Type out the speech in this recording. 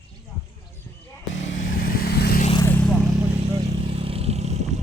บอกแล้วพอดีเลย